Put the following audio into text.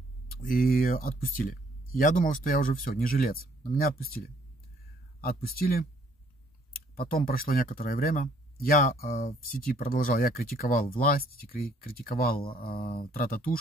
И отпустили. Я думал, что я уже все, не жилец. Но меня отпустили. Отпустили. Потом прошло некоторое время. Я в сети продолжал, я критиковал власть, критиковал трататушку.